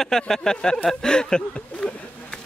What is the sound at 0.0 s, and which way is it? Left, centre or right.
Speech, centre.